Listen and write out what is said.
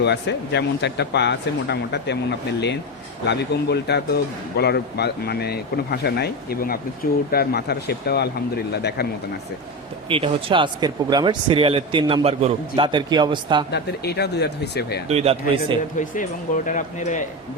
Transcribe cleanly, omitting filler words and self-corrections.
আছে, যেমন চারটা পা আছে মোটা মোটা, তেমন আপনার লেন্থ, লাভি কম্বলটা তো বলার মানে কোনো ভাষা নাই, এবং আপনার চুট আর মাথার শেপটাও আলহামদুলিল্লাহ দেখার মতন আছে। তো এটা হচ্ছে আজকের প্রোগ্রামের সিরিয়ালের 3 নাম্বার গরু। দাঁতের কি অবস্থা? দাঁতের এটাও দুই দাঁত হয়েছে ভাইয়া। দুই দাঁত হয়েছে। দুই দাঁত হয়েছে এবং গরুটার আপনার